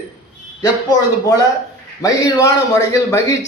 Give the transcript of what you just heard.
எப்பொழுதும் போல மகிழ்வான முறையில் மகிழ்ச்சி.